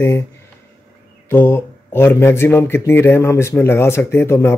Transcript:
हैं। तो और मैक्सिमम कितनी रैम हम इसमें लगा सकते हैं, तो मैं।